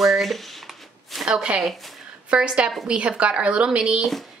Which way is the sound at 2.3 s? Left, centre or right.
Right.